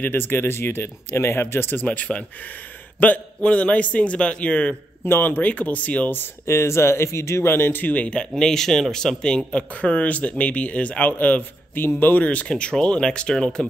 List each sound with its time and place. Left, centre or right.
0.0 s speech: left
1.8 s speech: left
5.0 s speech: left
6.4 s speech: left
7.4 s speech: left
7.9 s speech: left
8.4 s speech: centre
9.5 s speech: left
12.3 s speech: left